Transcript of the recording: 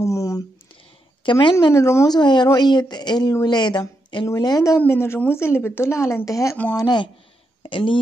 هموم. كمان من الرموز وهي رؤية الولادة. الولادة من الرموز اللي بتدل على انتهاء معاناة.